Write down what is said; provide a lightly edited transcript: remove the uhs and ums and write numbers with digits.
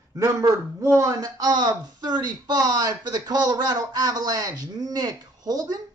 Numbered 1 of 35 for the Colorado Avalanche, Nick Holden.